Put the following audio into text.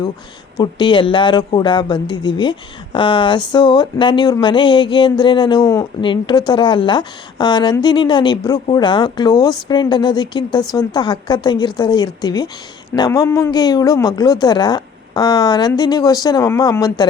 ಪುಟ್ಟಿ ಎಲ್ಲರೂ ಕೂಡ ಬಂದಿದ್ದೀವಿ. ಸೊ ನಾನು ಇವ್ರ ಮನೆ ಹೇಗೆ ಅಂದರೆ, ನಾನು ನೆಂಟರು ಥರ ಅಲ್ಲ, ನಂದಿನಿ ನಾನಿಬ್ಬರು ಕೂಡ ಕ್ಲೋಸ್ ಫ್ರೆಂಡ್ ಅನ್ನೋದಕ್ಕಿಂತ ಸ್ವಂತ ಅಕ್ಕ ತಂಗಿರ ಥರ ಇರ್ತೀವಿ. ನಮ್ಮಮ್ಮಂಗೆ ಇವಳು ಮಗಳು ಥರ, ನಂದಿನಿಗೂ ಅಷ್ಟೇ ನಮ್ಮಮ್ಮ ಅಮ್ಮನ ಥರ.